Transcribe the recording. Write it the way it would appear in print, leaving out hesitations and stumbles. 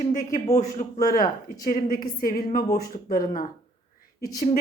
İçimdeki boşluklara, içerimdeki sevilme boşluklarına, içimdeki